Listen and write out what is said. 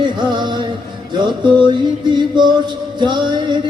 হায়, যতই দিবস যায়।